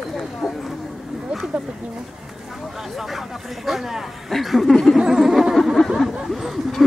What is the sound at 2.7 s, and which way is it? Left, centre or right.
Speech, centre.